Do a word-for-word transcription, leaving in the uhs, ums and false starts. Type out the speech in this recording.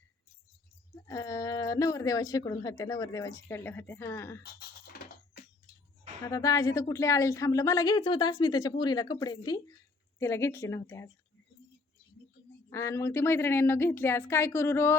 अं, नवरदेवाच्या इकडून होत्या, नवरदेवाच्या इकडल्या होत्या. हां, आता दाजी तर कुठल्या आळीला थांबलं. मला घ्यायचं होतं अस्मिताच्या पोरीला कपडे आणि ती तिला घेतली नव्हती आज. आणि मग ती मैत्रिणींना घेतली आज. काय करू रो.